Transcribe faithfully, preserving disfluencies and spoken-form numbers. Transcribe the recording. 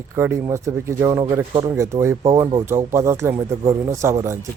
कढी, मस्तपैकी जेवण वगैरे करून घेतो. हे पवन भाऊचा उपास असल्यामुळे तर घरूनच साबुदाण्याची.